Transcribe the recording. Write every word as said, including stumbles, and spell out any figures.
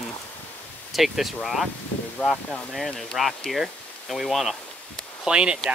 Take this rock, there's rock down there and there's rock here, and we want to plane it down.